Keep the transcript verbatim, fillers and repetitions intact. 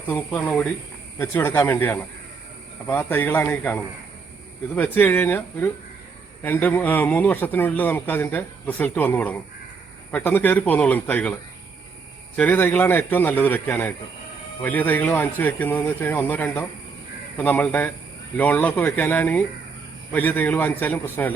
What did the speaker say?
പത്ത് മുപ്പതെണ്ണം കൂടി വെച്ച് കൊടുക്കാൻ വേണ്ടിയാണ്. അപ്പോൾ ആ തൈകളാണ് ഈ കാണുന്നത്. ഇത് വെച്ച് കഴിഞ്ഞ് കഴിഞ്ഞാൽ ഒരു രണ്ട് മ- ആ, മൂന്ന് വർഷത്തിനുള്ളിൽ നമുക്കതിന്റെ റിസൾട്ട് വന്നു തുടങ്ങും. പെട്ടെന്ന് കയറി പോന്നോളും തൈകൾ. ചെറിയ തൈകളാണ് ഏറ്റവും നല്ലത് വെക്കാനായിട്ട്. വലിയ തൈകൾ വാങ്ങിച്ച് വെക്കുന്നതെന്ന് വെച്ച് കഴിഞ്ഞാൽ ഒന്നോ രണ്ടോ, ഇപ്പം നമ്മളുടെ ലോണിലൊക്കെ വെക്കാനാണെങ്കിൽ വലിയ തൈകൾ വാങ്ങിച്ചാലും പ്രശ്നമില്ല.